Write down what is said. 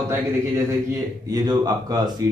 होता है कि देखिए जैसे कि ये जो आपका।